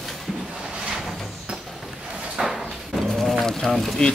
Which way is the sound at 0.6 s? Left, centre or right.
Centre.